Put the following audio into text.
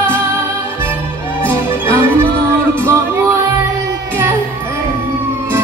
Amor como el que.